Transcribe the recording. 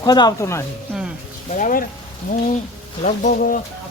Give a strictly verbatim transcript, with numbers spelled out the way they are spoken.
જ આવતો નથી. હમ. બરાબર, હું લગભગ.